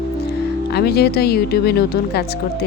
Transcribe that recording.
আমি যেহেতু ইউটিউবে নতুন কাজ করতে